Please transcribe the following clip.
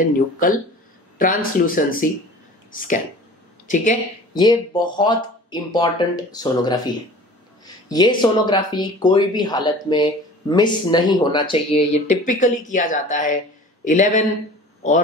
Nuchal translucency scan, ठीक है। ये बहुत इंपॉर्टेंट सोनोग्राफी है। ये सोनोग्राफी कोई भी हालत में मिस नहीं होना चाहिए। ये टिपिकली किया जाता है 11 और